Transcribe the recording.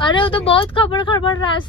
अरे वो तो बहुत खबड़ खबड़ रास्ता।